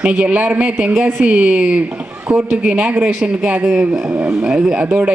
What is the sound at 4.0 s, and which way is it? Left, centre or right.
Speech, right.